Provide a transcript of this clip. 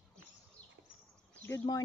Good morning.